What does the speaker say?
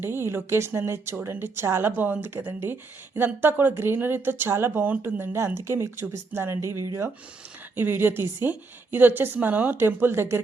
ఈ లొకేషన్ అనేది చూడండి, చాలా బాగుంది కదండి. ఇదంతా కూడా గ్రీనరీతో చాలా బాగుంటుందండి. అందుకే మీకు చూపిస్తున్నానండి ఈ వీడియో తీసి. ఇది వచ్చేసి మనం టెంపుల్ దగ్గర.